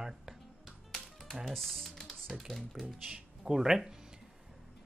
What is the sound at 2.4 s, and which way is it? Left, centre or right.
Speech, centre.